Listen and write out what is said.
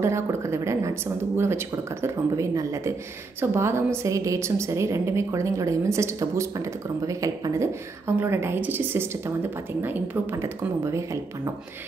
பவுடராக கொடுக்கறத விட நட்ஸை வந்து ஊற வச்சு கொடுக்கறது ரொம்பவே நல்லது. ஸோ பாதாமும் சரி டேட்ஸும் சரி ரெண்டுமே குழந்தைங்களோட இம்யூன் சிஸ்டத்தை பூஸ்ட் பண்ணுறதுக்கு ரொம்பவே ஹெல்ப் பண்ணுது. அவங்களோட டைஜஸ்டிவ் சிஸ்டத்தை வந்து பார்த்திங்கன்னா இம்ப்ரூவ் பண்ணுறதுக்கும் ரொம்பவே ஹெல்ப் பண்ணும்.